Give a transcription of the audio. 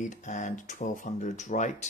and 1200 write.